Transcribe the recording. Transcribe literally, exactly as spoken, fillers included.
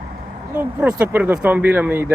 Ну, просто перед автомобілями йде.